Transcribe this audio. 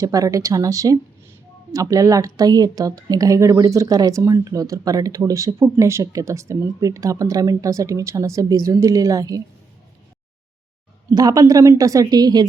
पराठे छान असे आपल्याला लाटताही येतात आणि घाई गडबडी जर करायचं म्हटलं तर पराठे थोडेसे फुटण्याची शक्यता असते, म्हणून पीठ 10-15 मिनिटांसाठी मी छान असं भिजून दिलेलं आहे. 10-15 मिनिटांसाठी हे.